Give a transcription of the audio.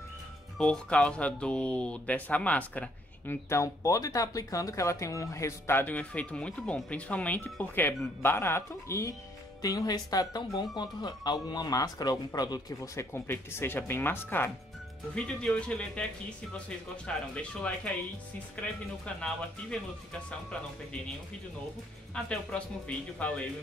Por causa dessa máscara. Então pode estar aplicando que ela tem um resultado e um efeito muito bom, principalmente porque é barato e tem um resultado tão bom quanto alguma máscara ou algum produto que você compre que seja bem mais caro. O vídeo de hoje ele é até aqui. Se vocês gostaram, deixa o like aí, se inscreve no canal, ative a notificação para não perder nenhum vídeo novo. Até o próximo vídeo, valeu!